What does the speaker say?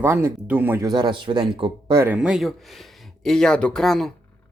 Умивальник, думаю, зараз швиденько перемию. І я до крану.